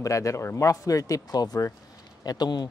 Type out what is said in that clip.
Brother, or muffler tip cover. Itong